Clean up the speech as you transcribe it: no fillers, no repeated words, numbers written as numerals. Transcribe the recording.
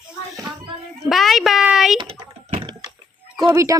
Bye bye. Kabita.